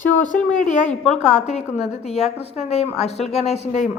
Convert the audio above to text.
Social media ഇപ്പോൾ കാത്തിരിക്കുന്നത് ദിയാകൃഷ്ണന്റെയും അശ്വൽ ഗണേശിന്റെയും.